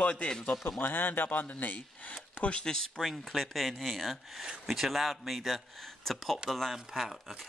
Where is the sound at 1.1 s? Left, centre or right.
Left.